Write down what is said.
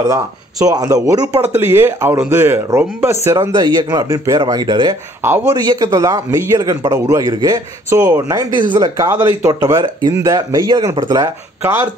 தான். ஸோ அந்த ஒரு படத்திலேயே அவர் வந்து ரொம்ப சிறந்த இயக்குனர் அப்படின்னு பேரை வாங்கிட்டாரு. அவர் இயக்கத்தில் தான் மெய்யழகன் படம் உருவாகியிருக்கு. ஸோ 96 காதலை தொட்டவர் இந்த மெய்யழகன் படத்தில்.